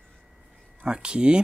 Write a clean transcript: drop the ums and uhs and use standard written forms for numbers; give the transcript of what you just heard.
Aqui.